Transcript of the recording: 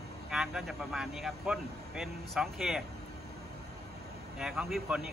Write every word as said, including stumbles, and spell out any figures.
งานก็จะประมาณนี้ครับพ่นเป็น สองเค แต่ของพี่พลนี่